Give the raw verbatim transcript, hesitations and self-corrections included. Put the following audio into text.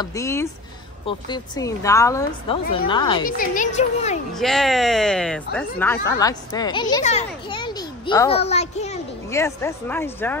These for fifteen dollars. Those are nice. Look at the ninja one. Yes, that's nice. I like that. And these are candy. These oh. are like candy. Yes, that's nice, John.